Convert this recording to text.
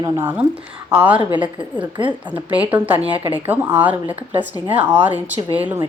வேணும்னாலும் 6 விளக்கு இருக்குது. அந்த பிளேட்டும் தனியாக கிடைக்கும். 6 விளக்கு ப்ளஸ் நீங்கள் 6 இன்ச்சு வேலும்.